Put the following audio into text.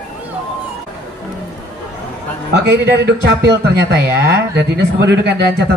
Oke, ini dari Dukcapil ternyata ya, dari Dinas Kependudukan dan Catatan.